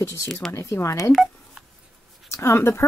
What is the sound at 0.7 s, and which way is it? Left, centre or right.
Speech, left.